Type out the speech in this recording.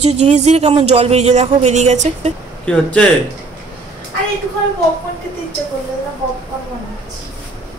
কিছু জিনিস দিলে কেমন জল বেরিয়ে যায়, দেখো বেরিয়ে গেছে। কি হচ্ছে? আরে একটুখানি পপকর্ন খেতে ইচ্ছা করলো না, পপকর্ন বানাচ্ছি।